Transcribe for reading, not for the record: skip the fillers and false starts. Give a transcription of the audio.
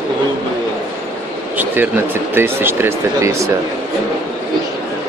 14 350.